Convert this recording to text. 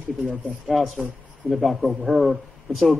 Our best passer in the back row for her. And so